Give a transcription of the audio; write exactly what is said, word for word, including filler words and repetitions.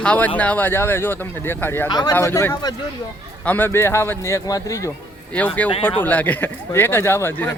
હાવજના અવાજ આવે, જો તમને દેખાડી આગળ હાવજ હોય. અમે બે હાવજ ને એક માં ત્રીજો, એવું કેવું ખોટું લાગે, એક જ અવાજ છે.